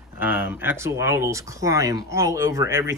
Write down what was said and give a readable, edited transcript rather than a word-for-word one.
Axolotls climb all over everything.